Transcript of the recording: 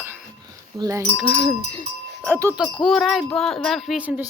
Маленька. А тут курей верх 80.